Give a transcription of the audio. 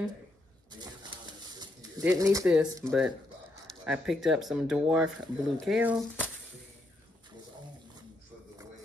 Didn't eat this, but I picked up some dwarf blue kale.